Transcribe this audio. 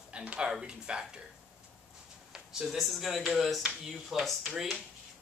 And or we can factor. So this is going to give us u plus 3.